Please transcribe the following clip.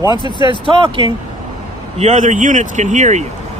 Once it says talking, the other units can hear you.